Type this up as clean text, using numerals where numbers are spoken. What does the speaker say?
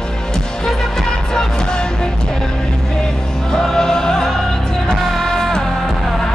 'Cause I've got someone to carry me home tonight.